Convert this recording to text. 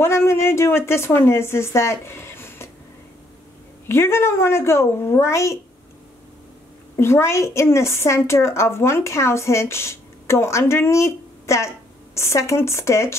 What I'm going to do with this one is that you're going to want to go right in the center of one cow's hitch, go underneath that second stitch.